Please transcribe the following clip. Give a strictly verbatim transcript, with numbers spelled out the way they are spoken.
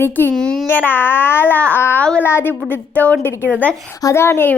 എനിക്ക് ഇങ്ങനെ ആല ആവലാതി പിടിത്തോണ്ടിരിക്കുന്നത്. അതാണ്.